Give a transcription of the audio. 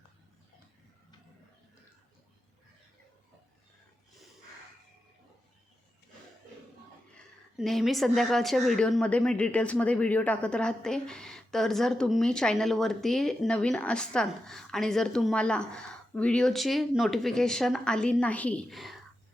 नेहमी संध्याकाळच्या व्हिडिओमध्ये मी डिटेल्समध्ये व्हिडिओ टाकत राहते. तर जर तुम्ही चॅनलवरती नवीन असताल आणि जर तुम्हाला व्हिडिओची नोटिफिकेशन आली नाही.